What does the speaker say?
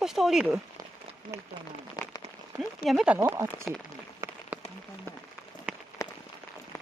こ下降りる？ん？やめたの？あっち。